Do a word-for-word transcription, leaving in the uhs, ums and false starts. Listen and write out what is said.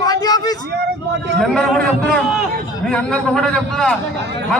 మీ అందరూ కూడా చెప్తున్నాం, మీ అందరికి ఒకటే చెప్తున్నా.